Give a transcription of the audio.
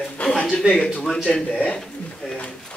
안전뱅이가 두 번째인데.